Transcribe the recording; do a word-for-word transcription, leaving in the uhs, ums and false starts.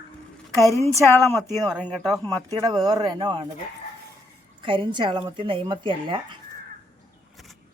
കരിഞ്ചാള മത്തി എന്ന് പറയും കേട്ടോ. മത്തിയുടെ വേറൊരു ഇനമാണിത്. കരിഞ്ചാള മത്തി, നെയ്മത്തിയല്ല.